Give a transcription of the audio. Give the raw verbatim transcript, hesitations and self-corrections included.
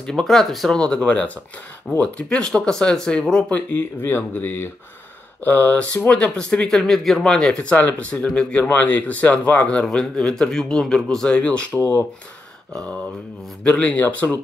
Демократы, все равно договорятся. Вот. Теперь, что касается Европы и Венгрии. Сегодня представитель МИД Германии, официальный представитель МИД Германии Кристиан Вагнер в интервью Блумбергу заявил, что в Берлине абсолютно